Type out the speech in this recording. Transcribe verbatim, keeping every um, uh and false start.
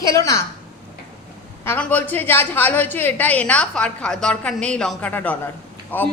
খেলো না, এখন বলছে যা ঝাল হয়েছে এটা এনাফ, আর দরকার নেই লঙ্কাটা ডলার।